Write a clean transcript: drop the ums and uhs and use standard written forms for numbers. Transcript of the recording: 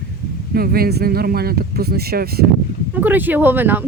Ну, він з ним нормально так познущався. Ну, коротше, його вина.